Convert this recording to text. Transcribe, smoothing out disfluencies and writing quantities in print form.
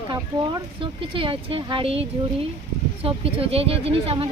কাপড় সব কিছুই আছে, হাঁড়ি ঝুড়ি সব কিছু, যে যে জিনিস আমাদের।